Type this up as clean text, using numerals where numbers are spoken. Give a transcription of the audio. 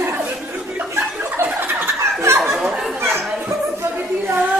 ¿Qué le pasó?